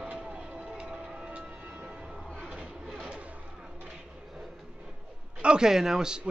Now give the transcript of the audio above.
Okay, and now